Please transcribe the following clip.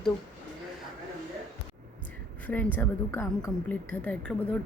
Friends, આ બધું કામ કમ્પ્લીટ થતાં એટલો બધો.